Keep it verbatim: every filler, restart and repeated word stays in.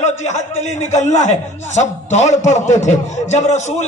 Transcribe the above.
जिहाद के लिए निकलना है, सब दौड़ पड़ते थे। जब रसूल।